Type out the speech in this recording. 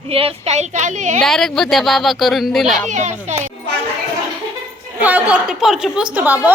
Hairstyle चालू आहे. Direct भुत्या बाबा करून दिला. काय करते? फरची पुसतो बाबा.